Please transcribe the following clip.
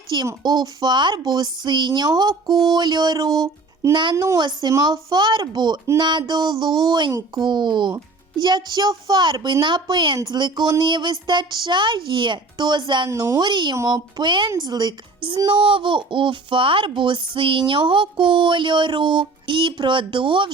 Потім у фарбу синього кольору. Наносимо фарбу на долоньку. Якщо фарби на пензлику не вистачає, то занурюємо пензлик знову у фарбу синього кольору і продовжуємо.